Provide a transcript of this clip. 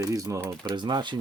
Різного призначення.